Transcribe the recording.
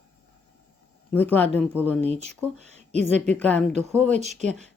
Викладаємо полуничку і запікаємо в духовочці.